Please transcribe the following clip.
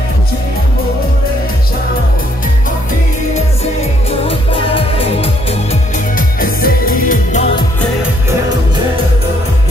Amore, ciao, auf Wiedersehen, goodbye. E se di notte piangerò.